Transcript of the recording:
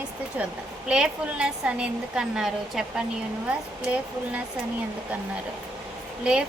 ఇస్తే చూద్దాం. ప్లేఫుల్నెస్ అని ఎందుకన్నారు చెప్పండి యూనివర్స్? ప్లేఫుల్నెస్ అని ఎందుకన్నారు? ప్లే.